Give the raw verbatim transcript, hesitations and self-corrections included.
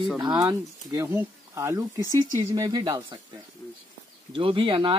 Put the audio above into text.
धान, गेहूं, आलू किसी चीज में भी डाल सकते हैं। जो भी अनाज।